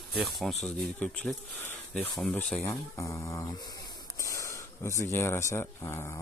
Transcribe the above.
Dehqonsiz deydi ko'pchilik. Dehqon bo'lsak ham o'ziga yarasha.